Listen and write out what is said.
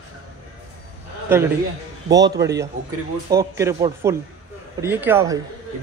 तगड़ी, बहुत बढ़िया, okay report, okay report full. और ये क्या भाई?